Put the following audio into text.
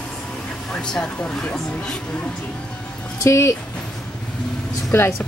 Or Saturday ang wish ko lang. Chi. Suklay sa.